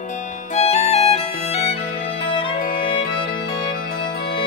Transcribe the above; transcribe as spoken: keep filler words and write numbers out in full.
(no speech)